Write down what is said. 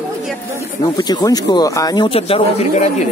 Ну, потихонечку, а они вот эту дорогу перегородили.